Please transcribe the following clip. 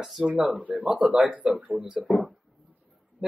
必要になるので、まずは第一剤を投入せないかん。で、